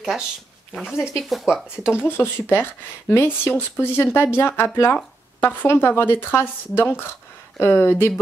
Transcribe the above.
Cache. Alors, je vous explique pourquoi. Ces tampons sont super, mais si on se positionne pas bien à plat, parfois on peut avoir des traces d'encre, des